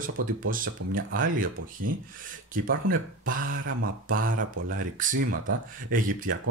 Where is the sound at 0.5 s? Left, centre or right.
Right.